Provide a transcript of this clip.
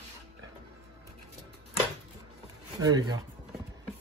There you go.